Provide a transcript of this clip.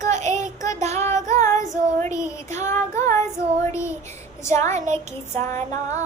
एक धागा जोडी, धागा जोडी जानकीचा.